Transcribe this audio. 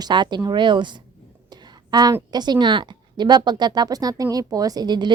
Sa ating Reels. Kasi nga, 'di ba pagkatapos natin i-post, i-delete.